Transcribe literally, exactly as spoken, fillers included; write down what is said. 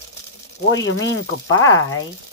What do you mean goodbye?